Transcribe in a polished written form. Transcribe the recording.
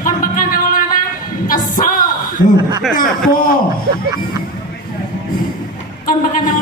Kon pekan nang lanang kesel. Nyapa? Kon pekan nang.